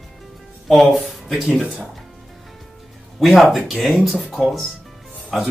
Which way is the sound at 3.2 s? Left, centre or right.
Centre.